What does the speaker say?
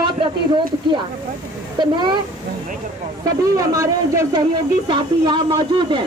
प्रतिरोध किया। तो मैं सभी हमारे जो सहयोगी साथी यहाँ मौजूद हैं।